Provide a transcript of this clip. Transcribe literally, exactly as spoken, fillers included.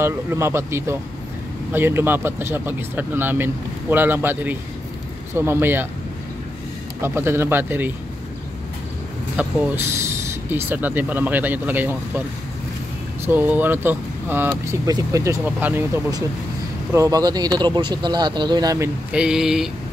Lumapat dito. Ngayon lumapat na siya pag start na namin. Wala lang battery. So mamaya papalitan ng battery. Tapos i-start natin para makita nyo talaga yung actual. So ano to, uh, basic basic pointers kung paano yung troubleshoot. Pero bago natin ito troubleshoot na lahat, ang gagawin namin kay.